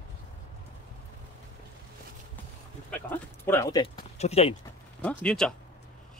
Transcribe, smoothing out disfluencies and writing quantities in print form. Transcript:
이렇게 깔까? 보라야 어때? 저 디자인. 어? 니은자.